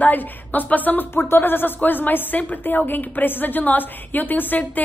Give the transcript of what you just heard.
Nós passamos por todas essas coisas, mas sempre tem alguém que precisa de nós. E eu tenho certeza.